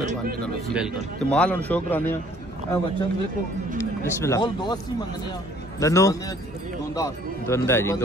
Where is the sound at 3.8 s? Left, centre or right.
Centre.